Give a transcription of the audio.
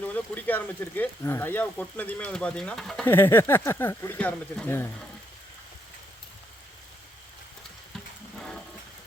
கொஞ்சம் குடிக்க ஆரம்பிச்சிருக்கு. அந்த ஐயாவை கொட்டினதையுமே வந்து பார்த்தீங்கன்னா குடிக்க ஆரம்பிச்சிருச்சு.